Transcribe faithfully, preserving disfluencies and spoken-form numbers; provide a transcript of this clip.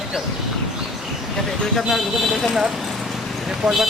ঠিক আছে, এটা হচ্ছে আপনার লোকেশনটা হচ্ছে আপনার এটা কসবা।